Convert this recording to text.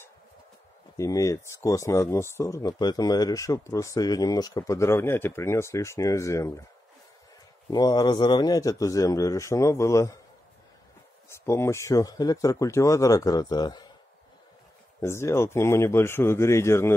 Имеет скос на одну сторону, поэтому я решил просто ее немножко подровнять и принес лишнюю землю. Ну а разровнять эту землю решено было с помощью электрокультиватора крота. Сделал к нему небольшую грейдерную.